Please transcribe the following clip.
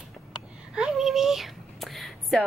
Hi, Mimi. So